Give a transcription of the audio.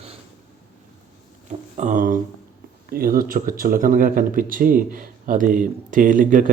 ఏదో చులకనగా కనిపించి అది తేలిగ్గా.